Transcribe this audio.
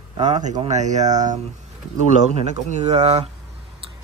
Đó thì con này lưu lượng thì nó cũng như.